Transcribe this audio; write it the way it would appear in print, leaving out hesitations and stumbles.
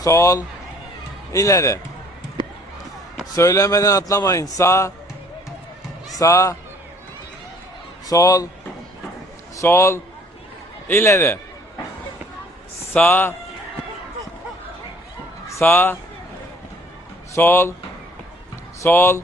Sol, ileri. Söylemeden atlamayın. Sağ, sağ, sol, sol, ileri. Sağ, sağ, sol, sol.